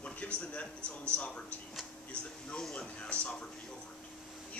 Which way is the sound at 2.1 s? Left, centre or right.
Centre.